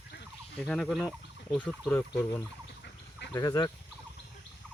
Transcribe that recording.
এখানে কোনো ওষুধ প্রয়োগ করব না, দেখা যাক।